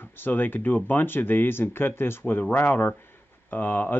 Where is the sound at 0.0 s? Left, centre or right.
Left.